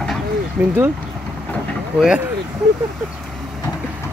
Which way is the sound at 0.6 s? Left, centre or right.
Right.